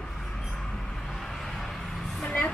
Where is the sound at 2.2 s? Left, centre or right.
Left.